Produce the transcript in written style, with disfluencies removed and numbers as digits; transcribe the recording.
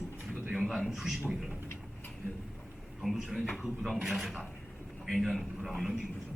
이것도 연간 수십억이 들어갑니다. 동두천은 이제 그 부담 우리한테 다 매년 부담을 넘긴 거죠.